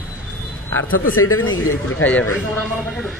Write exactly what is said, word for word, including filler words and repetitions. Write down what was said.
ଆରଥର ତ ସେଇଟା ବି ନେଇକି ଯାଇଥିଲି ଖାଇବା ପାଇଁ।